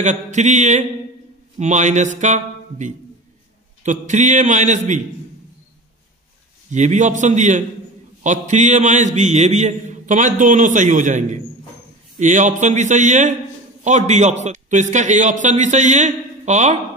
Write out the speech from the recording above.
3a minus का b, तो 3a minus B ये भी ऑप्शन दिया है और 3a minus B ये भी है, तो हमारे दोनों सही हो जाएंगे। ए ऑप्शन भी सही है और डी ऑप्शन, तो इसका ए ऑप्शन भी सही है और।